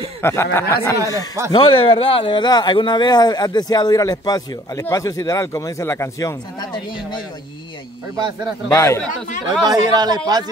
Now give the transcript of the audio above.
La verdad, sí. No, de verdad, de verdad. ¿Alguna vez has deseado ir al espacio? Al espacio sideral, como dice la canción. Sentate bien en medio, allí, allí. Hoy vas a ser astronauta. Vaya. Hoy vas a ir al espacio.